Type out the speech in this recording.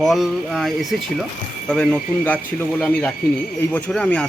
ফল এসেছিল, তবে নতুন গাছ ছিল বলে আমি রাখিনি। এই বছরে আমি।